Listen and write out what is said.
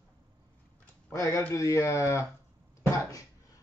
Oh, yeah, I got to do the patch.